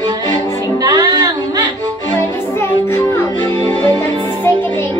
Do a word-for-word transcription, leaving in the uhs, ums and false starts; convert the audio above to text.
เสียงดังมา When you said come, well, that's sickening.